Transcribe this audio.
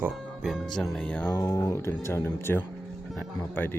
ၵေႃႈပဵၼ်ၸိူင်ႉၼႆယဝ်ႉ တဵမ်ၸဝ်ႈတဵမ်ၸဵဝ်းၼႃႇ မႃးပႆတီႈ